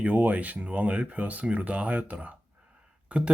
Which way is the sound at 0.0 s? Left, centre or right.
Right.